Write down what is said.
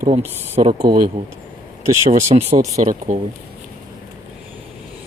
Пром 40-й год. 1840.